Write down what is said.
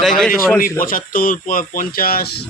75, 50।